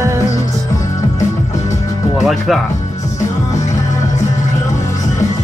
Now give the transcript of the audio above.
Oh, I like that.